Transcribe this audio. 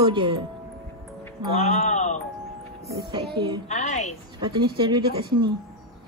Je. Wow. It's like here. Nice. Sepatutnya steering wheel dia kat sini.